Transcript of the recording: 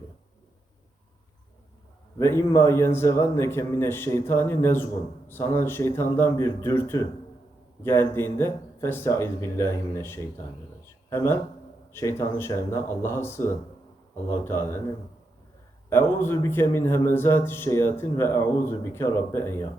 Ve imma yenzeganneke mineşşeytani nezgun. Sana şeytandan bir dürtü geldiğinde festaiz billahi mineşşeytanirracim. Hemen şeytanın şerrinden Allah'a sığın. Allahu Teala'nın. Eûzu bike min hemezati şeyatin ve eûzu bike rabbe en.